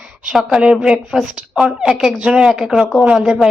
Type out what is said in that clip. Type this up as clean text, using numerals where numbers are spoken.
সকালের ব্রেকফাস্ট এক একজনের এক এক রকম। আমাদের বাড়িতে।